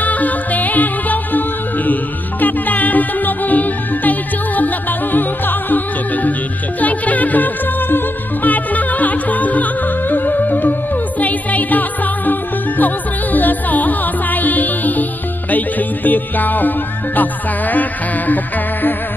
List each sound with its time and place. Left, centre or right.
0.0 s music: left
2.4 s music: left
6.8 s music: left